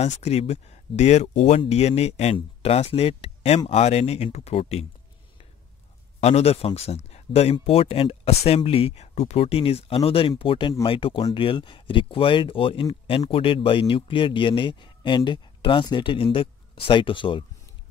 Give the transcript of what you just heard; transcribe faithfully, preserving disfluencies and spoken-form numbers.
Transcribe their own D N A and translate m R N A into protein. Another function. The import and assembly to protein is another important mitochondrial required or in encoded by nuclear D N A and translated in the cytosol.